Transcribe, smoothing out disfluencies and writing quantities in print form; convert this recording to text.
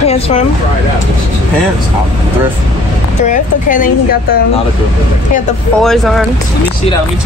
Pants from? Pants? Thrift. Thrift. Okay, then he got the Not a thrift. He got the fours on. Let me see that. Let me.